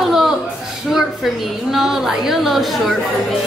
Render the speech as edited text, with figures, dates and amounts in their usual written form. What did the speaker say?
A little short for me, you know, like you're a little short for me.